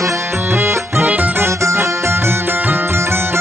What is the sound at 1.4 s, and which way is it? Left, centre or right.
Music, right.